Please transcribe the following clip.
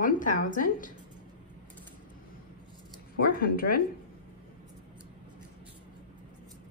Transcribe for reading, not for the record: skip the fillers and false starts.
1,000, 400,